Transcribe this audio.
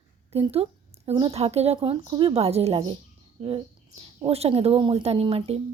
কিন্তু এগুলো থাকে যখন খুবই বাজে লাগে। ওর সঙ্গে দেবো মুলতানি মাটি।